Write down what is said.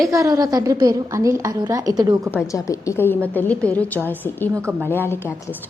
మలైకా అరోరా తండ్రి పేరు అనిల్ అరోరా. ఇతడు ఒక పంజాబీ. ఇక ఈమె తల్లి పేరు జాయ్సీ. ఈమె ఒక మలయాళీ క్యాథలిస్ట్.